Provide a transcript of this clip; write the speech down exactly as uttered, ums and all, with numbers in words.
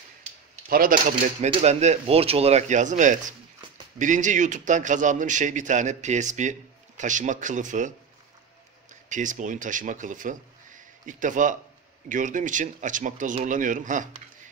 Para da kabul etmedi. Ben de borç olarak yazdım. Evet. Birinci YouTube'dan kazandığım şey bir tane P S P taşıma kılıfı. P S P oyun taşıma kılıfı. İlk defa gördüğüm için açmakta zorlanıyorum. Ha.